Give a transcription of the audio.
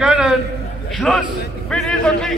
Können. Schluss mit dieser Krieg.